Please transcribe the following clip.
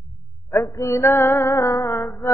فقنا.